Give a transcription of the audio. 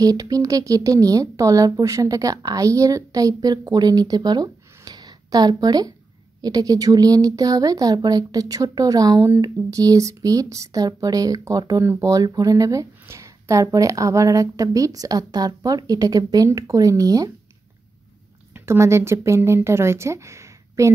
হেডপিনকে কেটে নিয়ে তলার পোর্শনটাকে আইয়ের টাইপের করে নিতে পারো। তারপরে এটাকে ঝুলিয়ে নিতে হবে। তারপরে একটা ছোট round GS beads, তারপরে কটন বল ভরে নেবে, তারপরে আবার আর একটা বিডস, আর তারপর এটাকে বেন্ড করে নিয়ে তোমাদের যে পেন্ডেন্টটা রয়েছে।